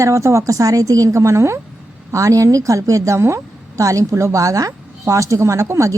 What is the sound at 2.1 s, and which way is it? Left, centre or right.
A woman's voice, right.